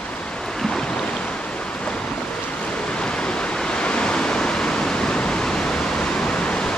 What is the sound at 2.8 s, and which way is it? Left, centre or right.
Waves, left.